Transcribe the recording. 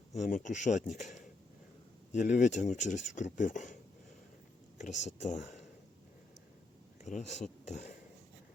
Макушатник. Еле витягнув через цю крупивку. Красота. Красота.